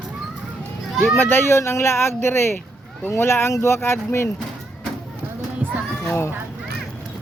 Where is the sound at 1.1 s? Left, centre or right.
Left.